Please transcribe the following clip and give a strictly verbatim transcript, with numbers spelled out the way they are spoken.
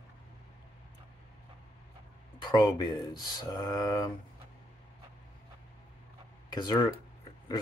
probe is. Um, 'cause there, there's